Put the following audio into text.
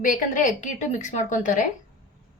ಬೇಕಂದರೆ ಅಕ್ಕಿ ಹಿಟ್ಟು ಮಿಕ್ಸ್ ಮಾಡ್ಕೊತಾರೆ.